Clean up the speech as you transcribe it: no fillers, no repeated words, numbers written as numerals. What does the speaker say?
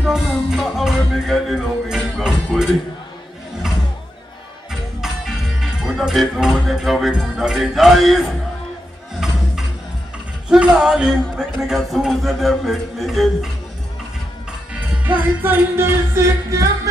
Remember how we get the love in somebody. Could have been Susie, we could have been Joyce. She darling, make me get Susie, then make me get. Night and day, sick, them.